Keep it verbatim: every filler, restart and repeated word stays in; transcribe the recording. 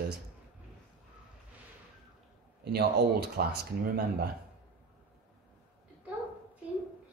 In your old class, can you remember? I don't think.